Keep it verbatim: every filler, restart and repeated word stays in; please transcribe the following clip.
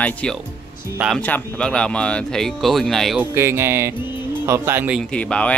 hai triệu tám trăm. Bác nào mà thấy cấu hình này ok, nghe hợp tai mình thì báo em.